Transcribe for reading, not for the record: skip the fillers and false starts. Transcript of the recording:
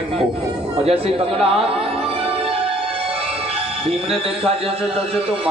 को, और जैसे ही पकड़ा, भीम ने देखा जैसे तैसे तो।